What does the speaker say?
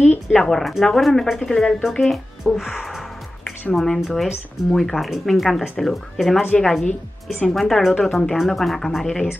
Y la gorra. La gorra me parece que le da el toque. Uff, ese momento es muy Carrie. Me encanta este look. Y además llega allí y se encuentra al otro tonteando con la camarera y es